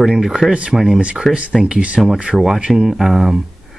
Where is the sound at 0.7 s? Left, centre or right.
Centre.